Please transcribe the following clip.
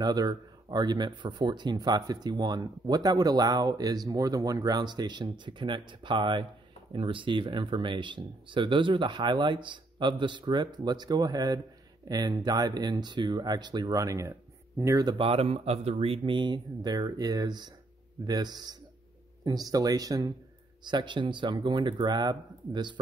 Another argument for 14551. What that would allow is more than one ground station to connect to Pi and receive information. So those are the highlights of the script. Let's go ahead and dive into actually running it. Near the bottom of the README, there is this installation section. So I'm going to grab this.